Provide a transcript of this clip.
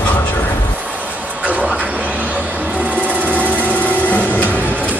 Hunter. Good luck.